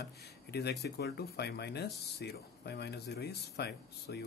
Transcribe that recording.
It is x equal to 5 minus 0. 5 minus 0 is 5. So you